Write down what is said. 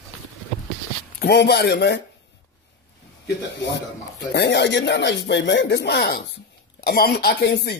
Come on by here, man. Get that light out of my face. I ain't gotta get nothing out of your face, man. This my house. I can't see.